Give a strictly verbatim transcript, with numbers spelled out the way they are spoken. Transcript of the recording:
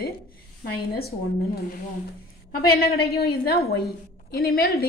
Minus ஒன்றுன்னு வந்துடும். அப்போ என்ன கிடைக்கும்? இதுதான் ஒய். இனிமேல்.